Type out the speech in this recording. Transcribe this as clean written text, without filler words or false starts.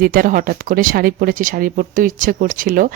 দিতে। আর হঠাৎ করে শাড়ি পরেছি, শাড়ি পরতেও ইচ্ছে করছিল।